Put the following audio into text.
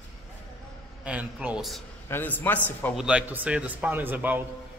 And close. And it's massive, I would like to say. The span is about